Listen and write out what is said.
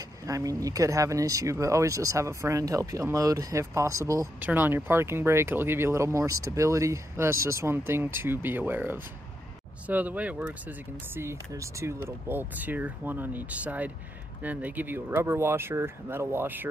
I mean, you could have an issue, but always just have a friend help you unload if possible. Turn on your parking brake, it'll give you a little more stability. That's just one thing to be aware of. So the way it works, as you can see, there's two little bolts here, one on each side. Then they give you a rubber washer, a metal washer.